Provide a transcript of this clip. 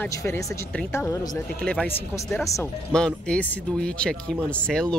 diferença de 30 anos, né? Tem que levar isso em consideração. Mano, esse do It aqui, mano, cê é louco.